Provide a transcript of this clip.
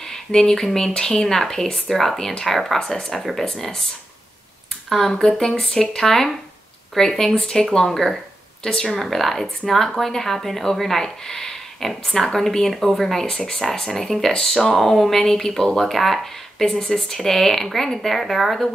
Then you can maintain that pace throughout the entire process of your business. Good things take time. Great things take longer. Just remember that. It's not going to happen overnight. It's not going to be an overnight success. And I think that so many people look at businesses today, and granted, there are the